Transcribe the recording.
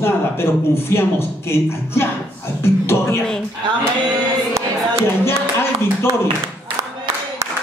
Nada, pero confiamos que allá hay victoria. Amén. Que allá hay victoria.